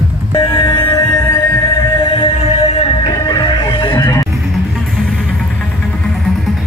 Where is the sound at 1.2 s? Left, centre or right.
Left.